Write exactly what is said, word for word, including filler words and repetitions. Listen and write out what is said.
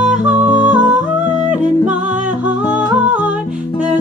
Heart, in my heart, there's